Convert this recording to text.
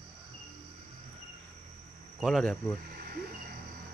Quá là đẹp luôn.